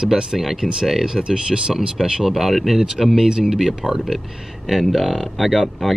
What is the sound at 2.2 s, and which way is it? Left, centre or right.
Speech, centre.